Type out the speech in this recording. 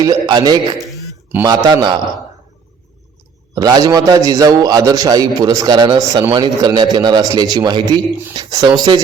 अनेक मातांना राजमाता जिजाऊ आदर्श आई पुरस्कारानं सन्मानित करण्यात येणार असल्याची माहिती संस्थेचे.